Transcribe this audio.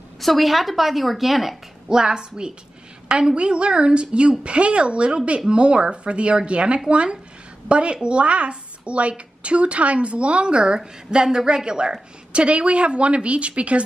So we had to buy the organic last week, and we learned you pay a little bit more for the organic one, but it lasts like 2 times longer than the regular. Today we have one of each because